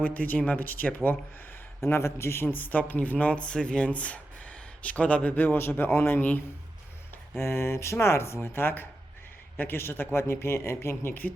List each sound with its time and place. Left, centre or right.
0.0 s speech: left
0.6 s speech: left
1.8 s speech: left
5.5 s speech: left
7.3 s speech: left
8.4 s speech: left